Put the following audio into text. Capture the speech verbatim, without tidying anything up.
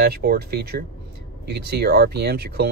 Dashboard feature. You can see your R P Ms, your coolant.